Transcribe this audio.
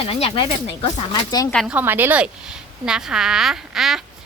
นั้นอยากได้แบบไหนก็สามารถแจ้งกันเข้ามาได้เลย นะคะอ่ะ